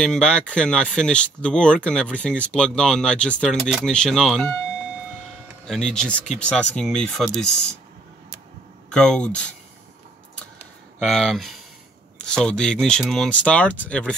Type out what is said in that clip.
Came back and I finished the work and everything is plugged on. I just turned the ignition on and it just keeps asking me for this code. So the ignition won't start.